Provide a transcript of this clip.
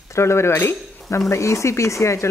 ഇത്രയുള്ള പരിപാടി. നമ്മുടെ ഈസി പീസി ആയിട്ടുള്ള.